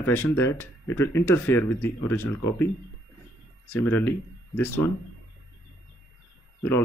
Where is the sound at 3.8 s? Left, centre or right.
Left.